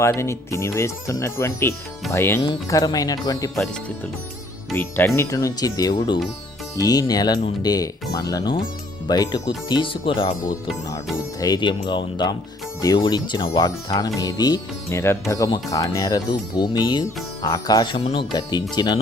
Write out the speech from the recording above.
అపవాదిని తినివేస్తున్నటువంటి భయంకరమైనటువంటి పరిస్థితులు, వీటన్నిటి నుంచి దేవుడు ఈ నెల నుండే మనలను బయటకు తీసుకురాబోతున్నాడు. ధైర్యంగా ఉందాం. దేవుడిచ్చిన వాగ్దానం ఏది నిరర్ధకము కానేరదు. భూమి ఆకాశమును గతించినను.